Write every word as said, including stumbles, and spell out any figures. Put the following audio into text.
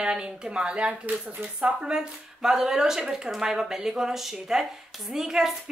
Era niente male, anche questa sul supplement. Vado veloce perché ormai, vabbè, le conoscete. Snickers.